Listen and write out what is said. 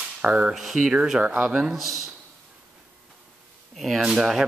Our heaters, our ovens, and I have